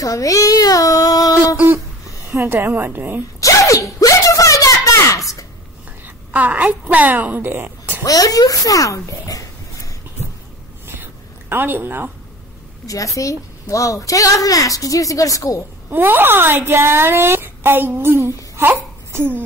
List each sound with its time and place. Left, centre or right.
0.0 s speech: left
2.4 s a woman's voice: right
3.3 s a sound: left
6.0 s a woman's voice: right
8.0 s speech: left
10.9 s a sound: right
12.8 s a woman's voice: left
15.9 s a woman's voice: right
18.6 s babbling: right